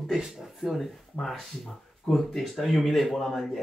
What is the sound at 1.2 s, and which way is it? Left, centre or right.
Speech, left.